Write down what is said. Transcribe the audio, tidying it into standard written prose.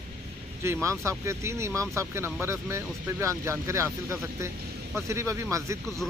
जो इमाम साहब के 3 इमाम साहब के नंबर है उसमें, उस पर भी आप जानकारी हासिल कर सकते हैं। और सिर्फ अभी मस्जिद को।